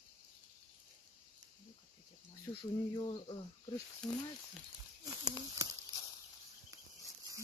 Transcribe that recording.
Ксюша, у нее крышка снимается? Угу.